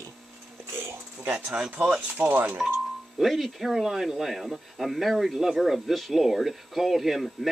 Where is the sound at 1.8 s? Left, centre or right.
Right.